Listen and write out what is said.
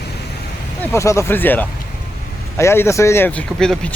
No i poszła do fryzjera. A ja idę sobie, nie wiem, coś kupię do picia.